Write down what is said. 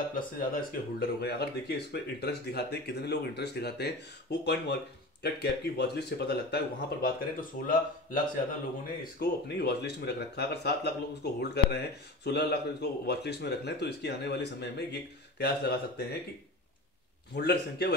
Plus से ज़्यादा इसके होल्डर हो गए। अगर देखिए इस पर इंटरेस्ट दिखाते हैं, कितने लोग इंटरेस्ट दिखाते हैं, वो coin market cap की वॉच लिस्ट से पता लगता है। वहां पर बात करें तो 16 लाख से ज़्यादा लोगों ने इसको अपनी वॉच लिस्ट में रख रखा है। अगर 7 लाख लोग इसको होल्ड कर रहे हैं, 16 लाख इसको वॉच लिस्ट में रख लें, तो इसके आने वाले समय में ये कयास लगा सकते हैं कि होल्डर संख्या।